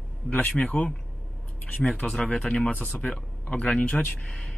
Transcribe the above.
Dla śmiechu. Śmiech to zdrowie, to nie ma co sobie ograniczać.